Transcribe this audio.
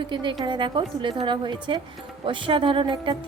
কিন্তু এখানে দেখো তুলে ধরা হয়েছে। অসাধারণ একটা।